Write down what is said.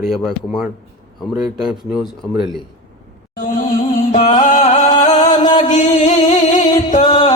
Hariyabhai Kuman, Amreli Times News, Amreli. ગીત.